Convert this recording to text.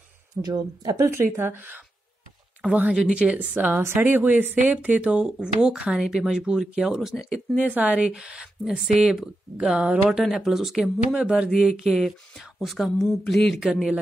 जो Apple tree था, वहाँ जो नीचे सड़े हुए सेब थे, तो वो खाने पे मजबूर किया और उसने इतने सारे सेब, रॉटन एप्पल्स उसके मुंह में भर दिए कि उसका मुंह ब्लीड करने लगा।